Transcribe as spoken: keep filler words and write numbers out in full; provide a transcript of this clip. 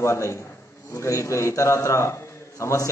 వాళ్ళవి, ఇంకా ఇతరత్ర సమస్య.